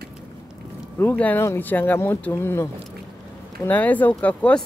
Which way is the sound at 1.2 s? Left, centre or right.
Centre.